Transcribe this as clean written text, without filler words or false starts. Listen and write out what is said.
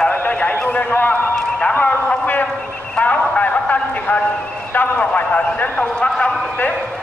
Cho giải đua ghe ngo. Cảm ơn phóng viên báo đài phát thanh truyền hình trong và ngoài tỉnh đến thu phát sóng trực tiếp.